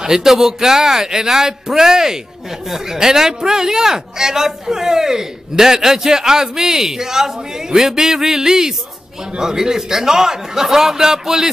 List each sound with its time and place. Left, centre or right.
0.0 s speech: centre